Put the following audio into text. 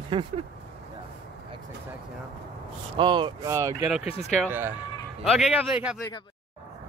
Yeah. XXX, you know? Oh, Ghetto Christmas Carol? Yeah. Okay, can't play, can't play, can't play.